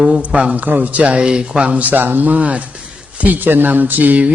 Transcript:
ความเข้าใจความสามารถที่จะนำชีวิต